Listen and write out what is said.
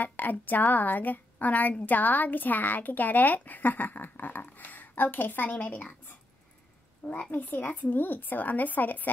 A dog on our dog tag, get it? Okay, funny, maybe not. Let me see, that's neat. So on this side it says